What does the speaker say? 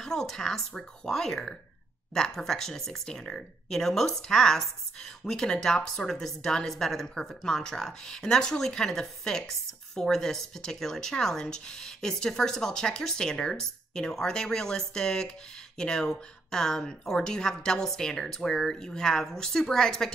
Not all tasks require that perfectionistic standard. You know, most tasks we can adopt sort of this done is better than perfect mantra. And that's really kind of the fix for this particular challenge, is to first of all check your standards. You know, are they realistic? You know, or do you have double standards where you have super high expectations?